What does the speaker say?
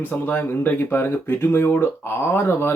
சமுதாயம் இன்றைக்கு பாருங்க பெருமையோடு ஆரவாரி.